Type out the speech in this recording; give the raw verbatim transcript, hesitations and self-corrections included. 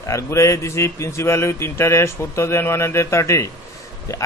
আর ঘুরাইয়ে দিছি principal with interest four thousand one hundred thirty.